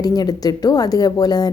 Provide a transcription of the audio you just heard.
അരിഞ്ഞെടുത്തിട്ടു. അതേപോലെ.